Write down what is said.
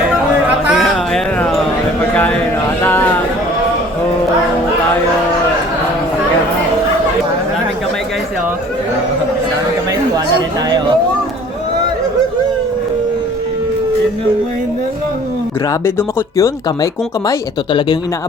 Ayan o, may pagkain. O, atak. Oh, tayo. Oh, daming kamay guys, oh. Daming kamay, kuha na rin tayo. Grabe dumakot yun, kamay kung kamay. Ito talaga yung.